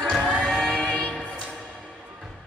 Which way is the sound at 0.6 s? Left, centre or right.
Centre.